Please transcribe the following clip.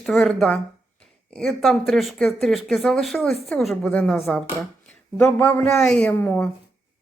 Тверда. І там трішки, трішки залишилось, це вже буде на завтра. Добавляємо.